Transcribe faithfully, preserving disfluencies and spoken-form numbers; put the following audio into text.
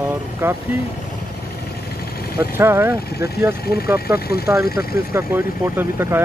और काफ़ी अच्छा है। देखिए स्कूल कब तक खुलता है, अभी तक तो इसका कोई रिपोर्ट अभी तक आया।